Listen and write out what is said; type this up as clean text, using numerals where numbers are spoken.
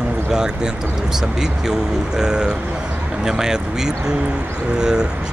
Um lugar dentro de Moçambique. A minha mãe é do Ibo, os